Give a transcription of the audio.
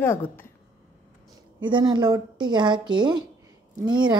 ಆಗುತ್ತೆ. ಇದನ್ನೆಲ್ಲ ಒಟ್ಟಿಗೆ ಹಾಕಿ ನೀರು.